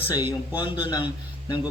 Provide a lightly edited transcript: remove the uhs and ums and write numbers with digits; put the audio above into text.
Kasi yung pondo ng